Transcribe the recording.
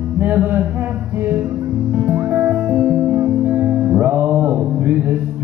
Never have to roll through the